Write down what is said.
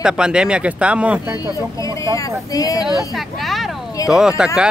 Esta pandemia que estamos. Esta situación como está, pues, sí, todo está caro. Todo está caro.